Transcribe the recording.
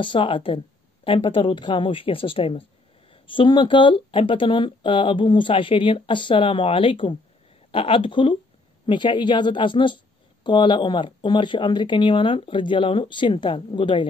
ساعة، امہِ پتہٕ روٗد خاموش کینٛژھس ٹایمس۔ ثم قال، امہِ پتہٕ ووٚن ابو موسیٰ اشعریَن، السلام علیکم، أأدخل، مےٚ چھا اجازت اژنس؟ قال عمر، عمر چھُ أنٛدرٕ کنی ونان رضی اللہ عنہ، ثنتان، گوٚو دۄیہِ لٹہِ۔